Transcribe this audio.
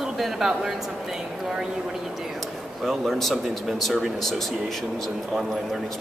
A little bit about LearnSomething. Who are you? What do you do? Well, LearnSomething's been serving associations and online learning